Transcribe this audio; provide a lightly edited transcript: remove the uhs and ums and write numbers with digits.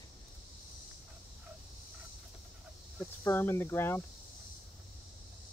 It's firm in the ground.